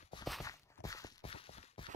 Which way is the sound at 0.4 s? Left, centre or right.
Centre.